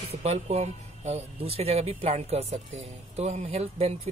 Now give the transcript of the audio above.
इस बल्ब को हम दूसरे जगह भी प्लांट कर सकते हैं। तो हम हेल्थ बेनिफिट।